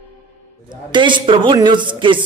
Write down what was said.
ತೇಜ್ ಪ್ರಭು ನ್ಯೂಸ್ಗೆ.